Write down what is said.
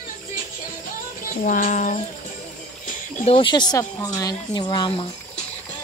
Wow. Doon siya sa pond ni Rama.